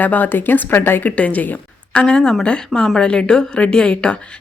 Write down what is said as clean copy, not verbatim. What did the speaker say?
ഭാഗത്തേക്കും സ്പ്രെഡായി കിട്ടുകയും ചെയ്യും. അങ്ങനെ നമ്മുടെ മാമ്പഴ ലഡു റെഡി ആയിട്ടോ.